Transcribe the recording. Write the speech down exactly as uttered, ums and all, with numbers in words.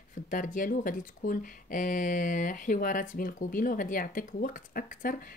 في الدار ديالو، غادي تكون آه، حوارات بينك وبينه، غادي يعطيك وقت أكثر.